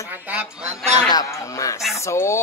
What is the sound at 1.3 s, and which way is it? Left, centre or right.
Speech, left.